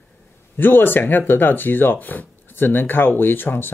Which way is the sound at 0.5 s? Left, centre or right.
Left.